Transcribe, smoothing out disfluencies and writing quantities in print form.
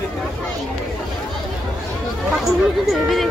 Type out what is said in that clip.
ঠাকুরগুলো কিন্তু হেভি।